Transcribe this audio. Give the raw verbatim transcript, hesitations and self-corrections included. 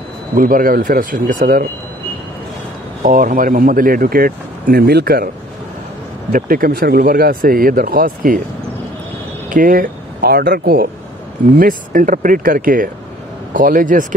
Gulbarga welfare association के सदर और हमारे मोहम्मद अली एडवोकेट ने मिलकर डिप्टी कमिश्नर गुलबर्गा से ये दरख्वास्त की कि ऑर्डर को मिस इंटरप्रेट करके कॉलेजेस के।